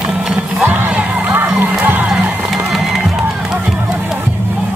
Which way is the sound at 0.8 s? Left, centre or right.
Right.